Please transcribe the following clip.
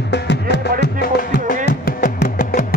ये बड़ी सी कुश्ती होगी।